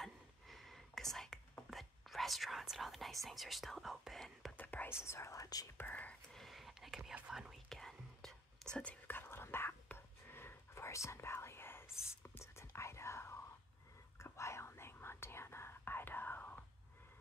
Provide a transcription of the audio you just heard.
Because like the restaurants and all the nice things are still open, but the prices are a lot cheaper, and it can be a fun weekend. So let's see, we've got a little map of where Sun Valley is. So it's in Idaho. We've got Wyoming, Montana, Idaho.